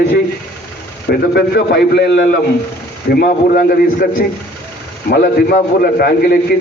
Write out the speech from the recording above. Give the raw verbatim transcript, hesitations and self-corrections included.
చేసి పెద్ద పెద్ద పైప్ లైన్లలో తిమ్మాపూర్ దాకా తీసుకొచ్చి, మళ్ళీ తిమ్మాపూర్లో ట్యాంకులు ఎక్కి.